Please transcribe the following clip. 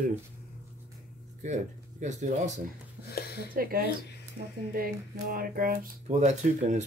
Good. You guys did awesome. That's it, guys. Nothing big. No autographs. Well, that 2-pin is.